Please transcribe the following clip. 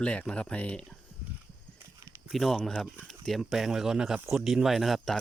แรกนะครับ ให้ พี่น้องนะครับ เตรียมแปลงไว้ก่อนนะครับขุดดินไว้นะครับตาก